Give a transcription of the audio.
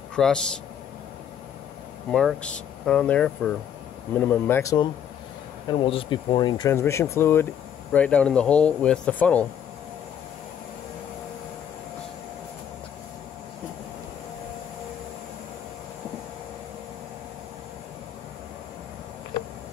Cross marks on there for minimum maximum, and we'll just be pouring transmission fluid right down in the hole with the funnel.